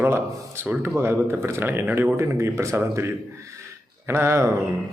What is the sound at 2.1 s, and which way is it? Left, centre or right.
Speech, right.